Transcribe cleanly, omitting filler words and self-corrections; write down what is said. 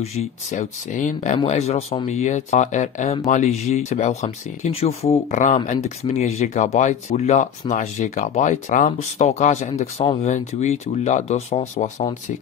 G99 مع معالج رسوميات ARM Mali G57. كي نشوفوا ال RAM عندك 8 جيجا بايت ولا 12 جيجا بايت RAM، وال stockage عندك 128 ولا 266.